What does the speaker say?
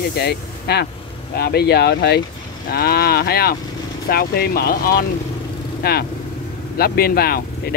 Cho chị ha. Và bây giờ thì thấy không, sau khi mở on ha, lắp pin vào thì.